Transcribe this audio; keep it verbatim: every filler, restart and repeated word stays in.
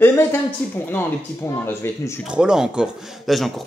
Et mettre un petit pont. Non, les petits ponts, non, là je vais être nul, je suis trop lent encore. Là j'ai encore.